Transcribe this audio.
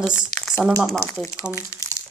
Das Summer Update kommt.